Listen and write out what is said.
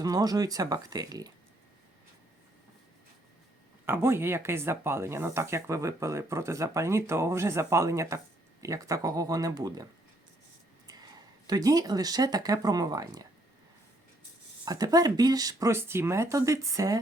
Розмножуються бактерії. Або є якесь запалення. Ну, так як ви випили протизапальні, то вже запалення так, як такого не буде. Тоді лише таке промивання. А тепер більш прості методи — це.